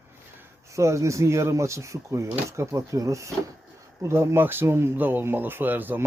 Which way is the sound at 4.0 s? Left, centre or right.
Right.